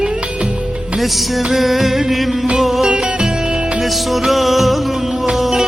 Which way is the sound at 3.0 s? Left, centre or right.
Right.